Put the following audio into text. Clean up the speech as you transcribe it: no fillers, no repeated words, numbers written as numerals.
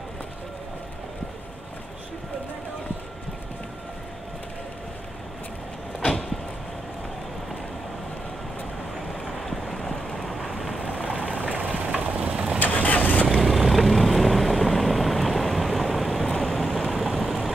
(no speech)